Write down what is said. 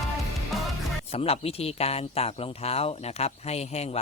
สำหรับวิธีการตากรองเท้านะครับ ให้แห้งไว